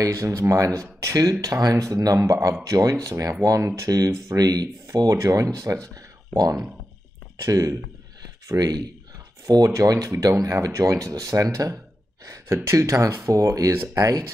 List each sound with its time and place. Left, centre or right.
0.0 s speech: right
8.5 s speech: right
9.7 s speech: right